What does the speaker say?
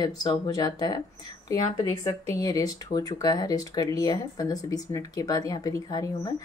Absorb हो जाता है। तो यहाँ पे देख सकते हैं ये रेस्ट हो चुका है, रेस्ट कर लिया है। 15 से 20 मिनट के बाद यहाँ पे दिखा रही हूँ मैं।